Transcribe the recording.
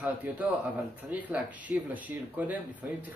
בחרתי אותו, אבל צריך להקשיב לשיר קודם, לפעמים צריך.